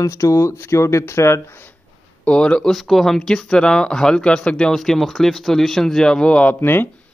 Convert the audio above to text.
To security threat और उसको हम किस तरह हल कर सकते हैं, उसके मुख्तलिफ सॉल्यूशंस जो है वो आपने।